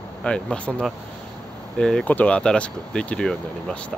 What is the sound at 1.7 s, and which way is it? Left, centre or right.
Speech, centre.